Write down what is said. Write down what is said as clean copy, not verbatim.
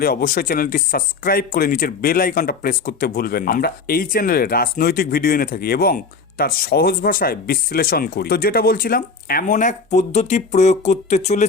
অবশ্যই চ্যানেলটি সাবস্ক্রাইব করে নিচের বেল আইকনটা প্রেস করতে ভুলবেন না। আমরা এই চ্যানেলে রাজনৈতিক ভিডিও এনে থাকি এবং তার সহজ ভাষায় বিশ্লেষণ করি। তো যেটা বলছিলাম, এমন এক পদ্ধতি প্রয়োগ করতে চলে।